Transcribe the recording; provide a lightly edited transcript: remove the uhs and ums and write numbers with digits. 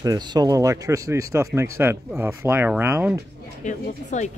The solar electricity stuff makes that fly around? It looks like